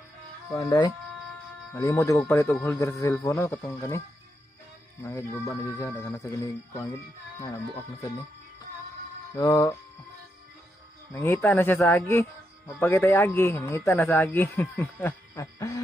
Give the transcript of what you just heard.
Kuan day. Malimot ko palit og holder sa cellphone no katong kani. Nangit guba na siya, daghan na sa gini kuan gid. Na nabuak na sad ni. So nangita na siya sa agi. Mapagitay agi, nangita na sa agi.